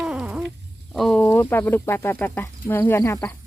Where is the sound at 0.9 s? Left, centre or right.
Centre.